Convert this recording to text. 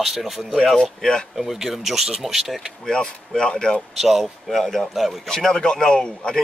Enough in the We have, yeah. And we've given just as much stick. We have, without a doubt. So, without a doubt. There we go. She never got no. I didn't.